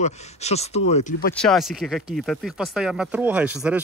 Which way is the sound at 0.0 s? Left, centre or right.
Centre.